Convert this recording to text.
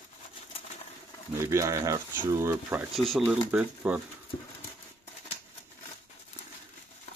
Maybe I have to practice a little bit, but.